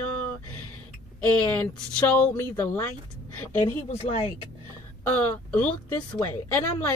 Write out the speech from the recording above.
Y'all, and showed me the light. And he was like, look this way. And I'm like,